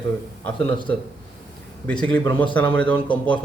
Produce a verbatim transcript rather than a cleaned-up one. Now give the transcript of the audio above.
असं नसतं. बेसिकली ब्रह्मस्थानामध्ये जाऊन कंपॉस.